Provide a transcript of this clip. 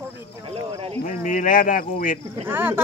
ไม่มีแล้วนะโควิด